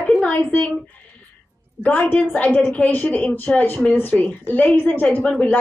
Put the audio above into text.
Recognizing guidance and dedication in church ministry. Ladies and gentlemen, we'd like